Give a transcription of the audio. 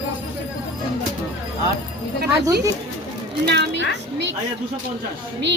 আর ধুতি? না, mix mix. আচ্ছা, 250।